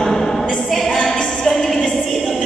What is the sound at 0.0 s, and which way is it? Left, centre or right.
A capella, centre.